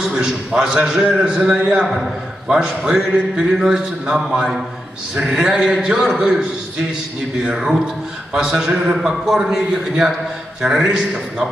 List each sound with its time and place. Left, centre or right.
0.0 s a man's voice: centre
7.5 s speech: centre